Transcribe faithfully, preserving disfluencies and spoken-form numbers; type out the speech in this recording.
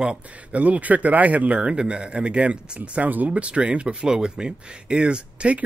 Well, the little trick that I had learned, and, uh, and again, it sounds a little bit strange, but flow with me, is take your